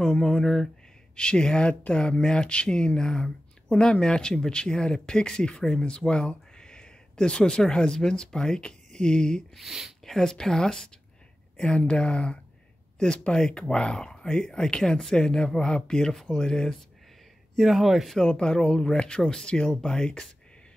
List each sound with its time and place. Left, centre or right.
0.0 s speech: centre
9.6 s speech: centre
10.0 s speech: centre
17.6 s speech: centre
18.2 s speech: centre